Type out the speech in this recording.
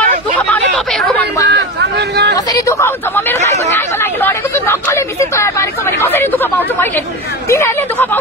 दुःख पाउने तपाईँहरू भन्नुभयो, कसरी दुःख हुन्छ? म मेरो दाइको न्यायको लागि लडेको छु, नक्कले मिसिन तयार पारेको छ भने कसरी दुःख पाउँछु मैले? तिनीहरूले दुःख पाउँछ।